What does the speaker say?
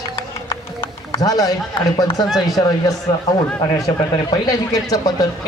झालाय आणि पंचांचा इशारा यस आउट. आणि अशा प्रकारे पहिल्या विकेटचं पतन.